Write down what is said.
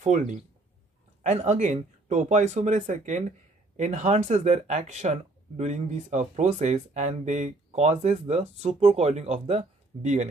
Folding. And again, topoisomerase second enhances their action during this process, and they causes the supercoiling of the DNA.